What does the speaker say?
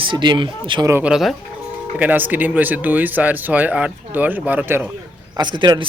ডিম সংগ্রহ করা যায়। এখানে আজকে ডিম রয়েছে 2, 4, 6, 8, 10, 12, 13। আজকে 13।